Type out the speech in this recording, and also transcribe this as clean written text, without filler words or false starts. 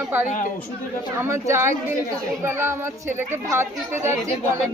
বাড়িতে আমার যা একদিন দুপুরবেলা আমার ছেলেকে ভাত দিতে যাচ্ছি, বলে।